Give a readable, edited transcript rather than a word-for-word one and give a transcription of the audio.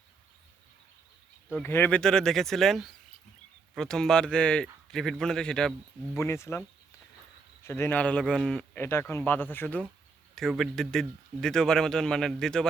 তো ঘেরের ভিতরে দেখেছিলেন প্রথমবার যে ট্রিফিট বুনেতে সেটা বুনিয়েছিলাম সেদিন। আরও লগন এটা এখন বাদ আছে শুধু দ্বিতীয়বারের মতন, মানে দ্বিতীয়বার।